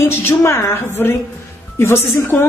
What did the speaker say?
De uma árvore e vocês encontram.